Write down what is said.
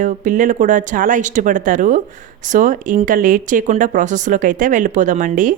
పిల్లలు కూడా చాలా ఇష్టపడతారు. సో ఇంకా లేట్ చేయకుండా ప్రాసెస్లోకి అయితే వెళ్ళిపోదామండి.